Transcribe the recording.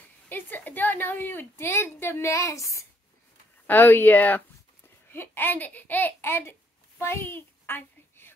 It's I don't know who did the mess. Oh yeah. And.